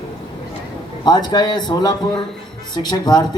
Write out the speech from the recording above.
आज का ये सोलापुर शिक्षक भारती।